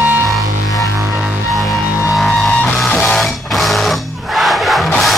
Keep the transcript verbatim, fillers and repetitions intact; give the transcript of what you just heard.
(no speech)